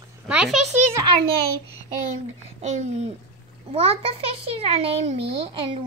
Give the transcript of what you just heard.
My fishies are named, one of the fishies are named me, and